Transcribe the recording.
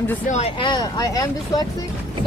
No, I am dyslexic.